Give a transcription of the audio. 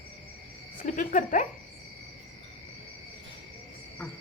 Slipping करताय.